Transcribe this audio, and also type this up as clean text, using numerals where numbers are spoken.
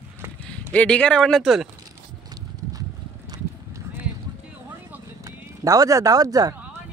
ए ढिगारा वाढणार, चल धावत जा, धावत जा.